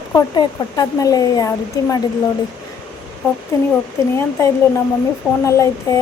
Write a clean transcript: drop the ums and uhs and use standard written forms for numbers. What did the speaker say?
ಕೊಟ್ಟೆ. ಕೊಟ್ಟಾದ್ಮೇಲೆ ಯಾವ ರೀತಿ ಮಾಡಿದ್ಲು ನೋಡಿ. ಹೋಗ್ತೀನಿ ಹೋಗ್ತೀನಿ ಅಂತ ಇದ್ಲು. ನಮ್ಮ ಮಮ್ಮಿ ಫೋನಲ್ಲೈತೆ.